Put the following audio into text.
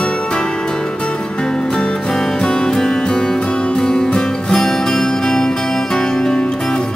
(no speech)